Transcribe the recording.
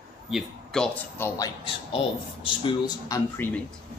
You've got the likes of Spools and Premate.